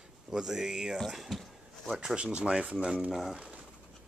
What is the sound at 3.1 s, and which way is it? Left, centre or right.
Speech, centre.